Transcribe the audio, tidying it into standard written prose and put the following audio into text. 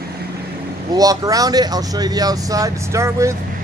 We'll walk around it. I'll show you the outside to start with.